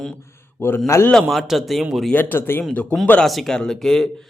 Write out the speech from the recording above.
ஒரு நல்ல மாற்றத்தையும் ஒரு ஏற்றத்தையும் இந்த கும்பராசிக்காரர்களுக்கு.